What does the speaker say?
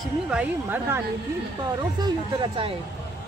लक्ष्मीबाई मर्दानी थी, कौरवों से युद्ध रचाए।